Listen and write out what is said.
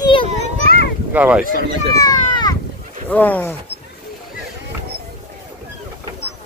Давай.